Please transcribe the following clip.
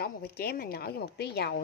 Có một cái chén mình nhỏ vô một tí dầu.